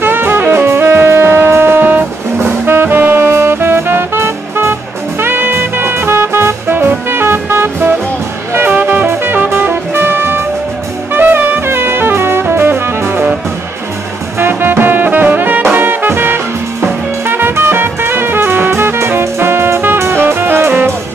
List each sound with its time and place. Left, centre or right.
0.0 s saxophone: right
2.3 s music: right
14.4 s music: right